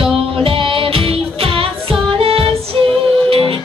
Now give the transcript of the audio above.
ドレミファソラシ。